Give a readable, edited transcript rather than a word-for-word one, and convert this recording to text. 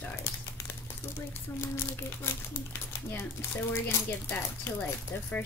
Stars. So like someone will get lucky. Yeah, so we're gonna give that to like the first.